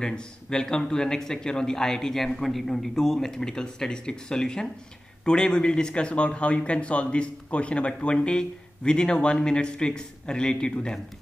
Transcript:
Students, welcome to the next lecture on the IITJAM 2022 Mathematical Statistics Solution. Today we will discuss about how you can solve this question number 20 within a 1 minute tricks related to them.